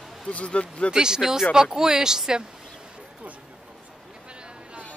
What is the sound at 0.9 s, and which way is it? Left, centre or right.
Speech, right.